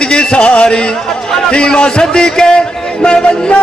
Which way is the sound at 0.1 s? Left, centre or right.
Left.